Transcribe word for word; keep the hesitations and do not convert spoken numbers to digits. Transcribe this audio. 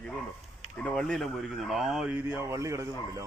ഇതുണ്ടോ, ഇതിന്റെ വള്ളിയെല്ലാം പൊരിക്കുന്നുണ്ട്. ആ രീതി ആ വള്ളി കിടക്കുന്നുണ്ടല്ലോ.